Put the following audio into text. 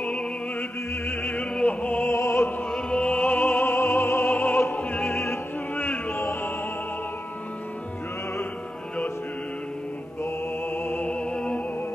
Bir hatıra titriyor gözyaşımda.